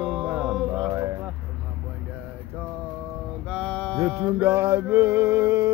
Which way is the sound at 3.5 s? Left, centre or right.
Centre.